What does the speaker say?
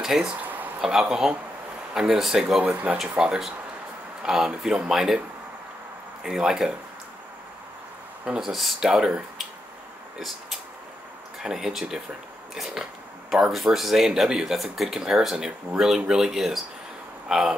Taste of alcohol, I'm going to say go with Not Your Father's. If you don't mind it, and you like a, I don't know, it's a stouter, it's kind of hits you different. It's Barq's versus A&W. That's a good comparison. It really, really is.